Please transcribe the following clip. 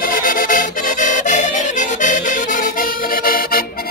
(no speech)